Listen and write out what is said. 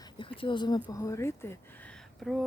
Я хотіла з вами поговорити про